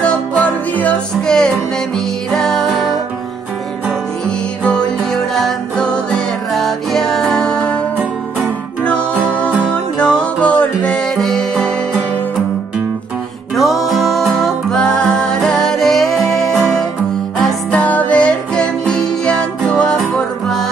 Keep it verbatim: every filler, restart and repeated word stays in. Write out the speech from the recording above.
Por Dios que me mira, te lo digo llorando de rabia. No, no volveré, no pararé hasta ver que mi llanto ha formado.